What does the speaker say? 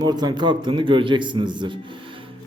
Ortadan kalktığını göreceksinizdir.